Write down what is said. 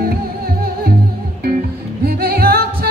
Baby, I'll